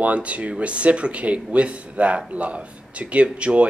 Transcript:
Want to reciprocate with that love, to give joy.